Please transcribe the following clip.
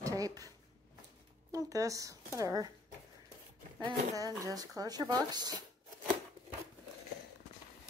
Tape, like this, whatever. And then just close your box.